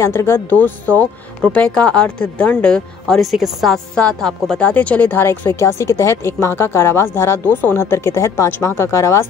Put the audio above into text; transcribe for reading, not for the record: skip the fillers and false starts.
अंतर्गत 200 रुपए का अर्थदंड और इसी के साथ साथ आपको बताते चले धारा 181 के तहत 1 माह का कारावास, धारा 269 के तहत 5 माह का कारावास।